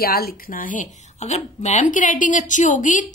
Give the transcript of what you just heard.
क्या लिखना है। अगर मैम की राइटिंग अच्छी होगी।